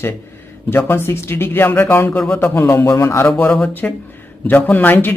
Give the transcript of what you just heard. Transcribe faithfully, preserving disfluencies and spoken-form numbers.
যখন sixty degree আমরা count করব তখন লম্বর মান আরো বড় হচ্ছে, যখন নাইনটি।